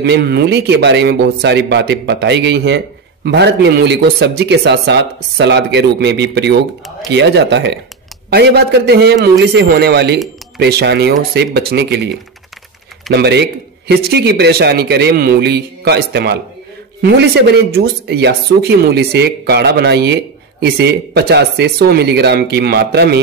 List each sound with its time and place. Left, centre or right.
0.0 s speech: right
13.1 s speech: right